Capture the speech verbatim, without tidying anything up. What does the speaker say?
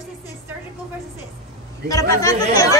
Versus surgical versus cyst. Pero pasando.